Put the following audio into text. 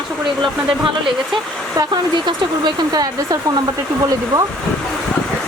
আশা করি এগুলো আপনাদের ভালো লেগেছে। তো এখন আমি যে কাজটা করবো, এখানকার অ্যাড্রেস আর ফোন নাম্বারটা একটু বলে দিব।